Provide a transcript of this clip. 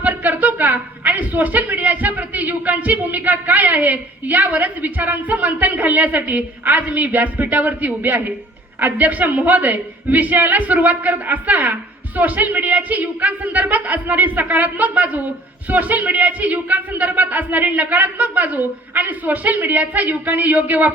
करतो का आणि सोशल मीडियाच्या प्रती युवकांची भूमिका काय आहे, यावरच विचारांचं मंथन घालण्यासाठी आज मी व्यासपीठावरती उभे आहे. अध्यक्ष महोदय, विषयाला सुरुवात करत असताना सोशल मीडियाची युवकांसंदर्भात असणारी सकारात्मक बाजू, सोशल मीडियाची युवकांसंदर्भात असणारी नकारात्मक बाजू आणि सोशल मीडियाचा युवकांनी योग्य वापर.